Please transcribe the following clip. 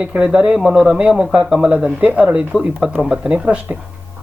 ಕೇಳಿದ್ದಾರೆ. ಮನೋರಮೆಯ ಮುಖ ಕಮಲದಂತೆ ಅರಳಿತು, 29ನೇ ಪ್ರಶ್ನೆ.